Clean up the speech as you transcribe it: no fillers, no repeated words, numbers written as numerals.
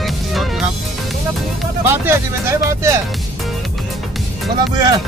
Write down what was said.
ขี่รถอยู่ครับ บาวเต้สิไปไส บาวเต้ บลบือ